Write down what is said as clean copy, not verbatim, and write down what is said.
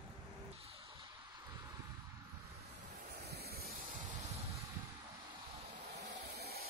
(no speech)